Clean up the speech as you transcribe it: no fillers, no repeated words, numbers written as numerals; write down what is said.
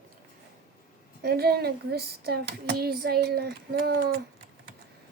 Rynek wystaw i za ile? No.